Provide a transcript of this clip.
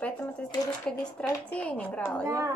Поэтому ты с дедушкой 10 раз в день играла. Да.